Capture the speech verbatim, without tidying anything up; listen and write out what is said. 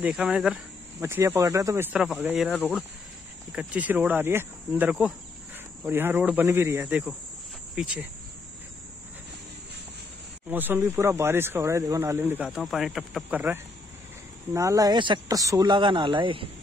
देखा मैंने इधर मछलियाँ पकड़ रहे हैं तो मैं इस तरफ आ गया। ये रहा रोड, एक अच्छी सी रोड आ रही है अंदर को, और यहाँ रोड बन भी रही है। देखो पीछे मौसम भी पूरा बारिश का हो रहा है। देखो नाले में दिखाता हूँ, पानी टप टप कर रहा है। नाला है सेक्टर सोलह का नाला है।